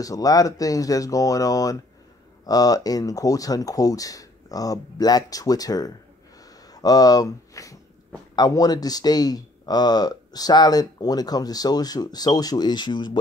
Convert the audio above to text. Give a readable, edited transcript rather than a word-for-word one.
There's a lot of things that's going on in quote unquote Black Twitter. I wanted to stay silent when it comes to social issues, but